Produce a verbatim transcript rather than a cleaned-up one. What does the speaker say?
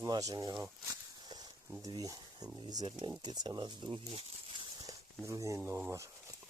Значимо його дві, дві зернинки, це у нас другий, другий номер.